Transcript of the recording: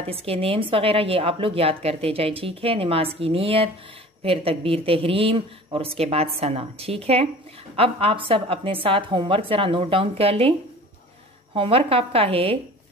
इसके नेम्स वगैरह ये आप लोग याद करते जाए, ठीक है। नमाज की नीयत, फिर तकबीर तहरीम और उसके बाद सना, ठीक है। अब आप सब अपने साथ होमवर्क ज़रा नोट डाउन कर लें। होमवर्क आपका है।